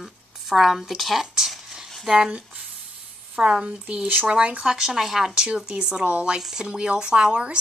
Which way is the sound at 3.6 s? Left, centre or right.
Right.